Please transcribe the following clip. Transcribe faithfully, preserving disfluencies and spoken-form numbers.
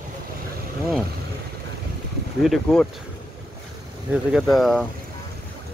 Mm. Really good. Here we get the.